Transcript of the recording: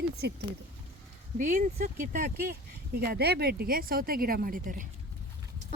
Beans ಇತ್ತು ಇದು. Beans ಕಿತ್ತಾಕಿ ಈಗ ಅದೇ ಬೆಡ್ಗೆ ಸೌತೆ ಗಿಡ ಮಾಡಿದ್ದಾರೆ.